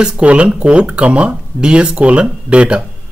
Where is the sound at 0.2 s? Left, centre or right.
Right.